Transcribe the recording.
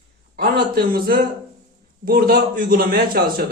Anlattığımızı burada uygulamaya çalışalım.